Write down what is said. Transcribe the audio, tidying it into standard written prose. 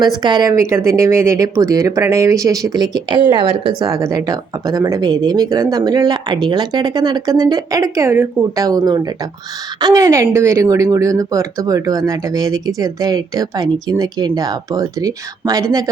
നമസ്കാരം. വിക്രത്തിന്റെ വേദയുടെ പുതിയൊരു പ്രണയവിശേഷത്തിലേക്ക് എല്ലാവർക്കും സ്വാഗതം കേട്ടോ. അപ്പോൾ നമ്മുടെ വേദയും വിക്രവും തമ്മിലുള്ള അടികളൊക്കെ ഇടയ്ക്ക് നടക്കുന്നുണ്ട്, ഇടയ്ക്ക് അവർ കൂട്ടാവുന്നുണ്ട് കേട്ടോ. അങ്ങനെ രണ്ടുപേരും കൂടി ഒന്ന് പുറത്ത് പോയിട്ട് വന്നാട്ടോ. വേദയ്ക്ക് ചെറുതായിട്ട് പനിക്കുന്നൊക്കെയുണ്ട്. അപ്പോൾ ഒത്തിരി മരുന്നൊക്കെ